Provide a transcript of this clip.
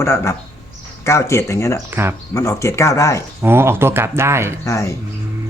ระดับ97อย่างเงี้ยนะครับ มันออก79ได้ อ๋อออกตัวกลับได้ ใช่